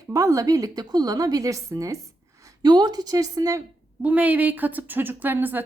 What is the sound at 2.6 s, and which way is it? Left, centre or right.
Speech, right.